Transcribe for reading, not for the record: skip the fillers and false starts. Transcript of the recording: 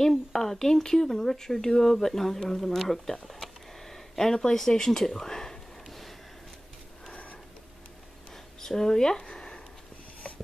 GameCube and RetroDuo, but neither of them are hooked up. And a PlayStation 2. So yeah.